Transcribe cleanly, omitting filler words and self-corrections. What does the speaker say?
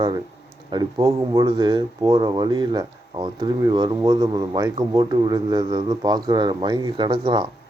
அப்படி போகும் பொழுது போகிற வழியில் அவன் திரும்பி வரும்போது அந்த மயக்கம் போட்டு விழுந்ததை வந்து பார்க்குறாரு. மயங்கி கிடக்குறான்.